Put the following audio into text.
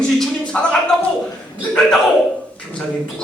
주님 사랑한다고 믿는다고 평상시에 누가.